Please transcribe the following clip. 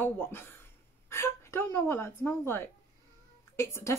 Oh, what? I don't know what that smells like. It's definitely